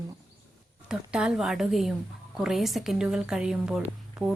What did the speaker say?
തൊട്ടാൽ വാടുകയും കുറേ സെക്കൻഡുകൾ കഴിയുമ്പോൾ.